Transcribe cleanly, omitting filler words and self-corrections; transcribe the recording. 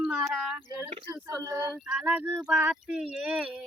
மரா. எடுத்து சொல்லு. அழகு பார்த்து.